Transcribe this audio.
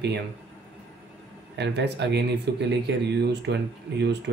PM. And friends, again if you click here, use